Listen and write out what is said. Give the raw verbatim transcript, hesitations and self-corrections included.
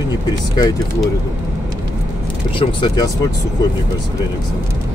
Пересекаете Флориду. Причем, кстати, асфальт сухой, мне кажется, глянь, Оксана.